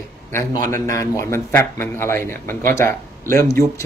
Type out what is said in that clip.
นะนอนนานๆหมอนมันแฟบมันอะไรเนี่ยมันก็จะเริ่มยุบ